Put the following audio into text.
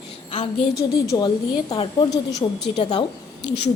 আগে যদি জল দিয়ে তারপর যদি সবজিটা দাও।